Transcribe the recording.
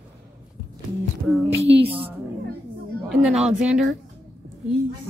Peace, bro. Peace. And then Alexander. Peace.